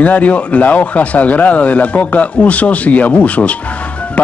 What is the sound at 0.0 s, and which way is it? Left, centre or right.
Speech, left.